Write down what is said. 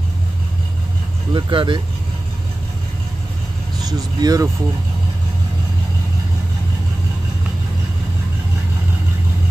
Look at it. It's just beautiful.